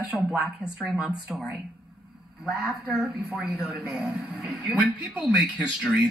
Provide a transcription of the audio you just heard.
Special Black History Month story. Laughter before you go to bed. When people make history,